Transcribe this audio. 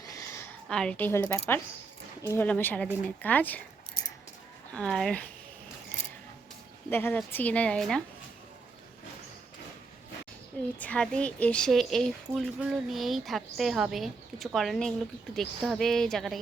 আর এটাই হলো ব্যাপার, এই হলো আমার সারাদিনের কাজ। আর দেখা যাচ্ছে কিনা জানি না। এই ছাদে এসে এই ফুলগুলো নিয়েই থাকতে হবে, কিছু করার নেই, এগুলোকে একটু দেখতে হবে, এই জায়গাটাকে।